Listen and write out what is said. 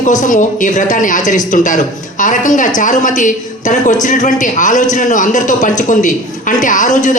కోసము ఈ వ్రతాన్ని ఆచరిస్తుంటారు. ఆ రకంగా చారుమతి తనకు వచ్చినటువంటి ఆలోచనను అందరితో పంచుకుంది. అంటే ఆ రోజు.